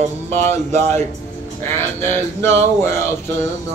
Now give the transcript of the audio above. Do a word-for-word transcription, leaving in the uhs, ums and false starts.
My life, and there's nowhere else in the